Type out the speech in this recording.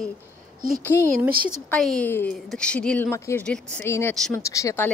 اللي كاين، ماشي تبقاي داكشي ديال المكياج ديال التسعينات شمن تكشيطه.